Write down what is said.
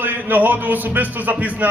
Нагоду особисто запізнати.